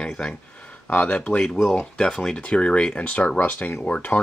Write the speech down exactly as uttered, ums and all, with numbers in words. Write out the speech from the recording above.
anything. Uh, that blade will definitely deteriorate and start rusting or tarnishing.